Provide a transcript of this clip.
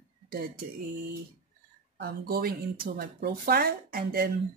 That I'm going into my profile and then